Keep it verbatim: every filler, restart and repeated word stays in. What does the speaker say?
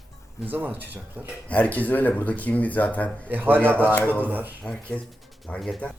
Ne zaman açacaklar? Herkes öyle. Burada kim zaten E, hala konuya dair açmadılar. olan. Herkes lan yeter.